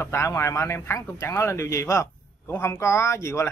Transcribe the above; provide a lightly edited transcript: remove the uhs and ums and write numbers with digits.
Tại ngoài mà anh em thắng cũng chẳng nói lên điều gì phải không? Cũng không có gì gọi là.